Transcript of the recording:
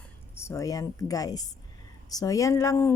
So, ayan guys. So, yan lang.